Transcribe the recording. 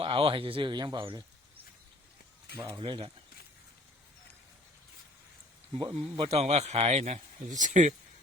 เอาให้ซื้อๆก็ยังบ่เอาเลย บ่เอาเลยล่ะ บ่ต้องว่าขายนะให้ซื้อ